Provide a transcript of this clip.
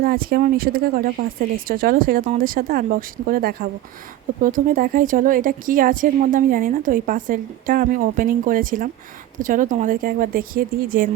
আজকে আমার মিশো থেকে কটা পার্সেল এসছে, চলো সেটা তোমাদের সাথে আনবক্সিং করে দেখাবো। তো প্রথমে দেখাই চলো এটা কি আছে এর মধ্যে আমি জানি না। তো এই পার্সেলটা আমি ওপেনিং করেছিলাম, তো চলো তোমাদেরকে একবার দেখিয়ে দিই যে এর।